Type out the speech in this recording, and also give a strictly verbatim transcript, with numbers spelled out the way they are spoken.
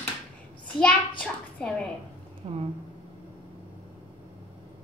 Siyah çok severim. Tamam.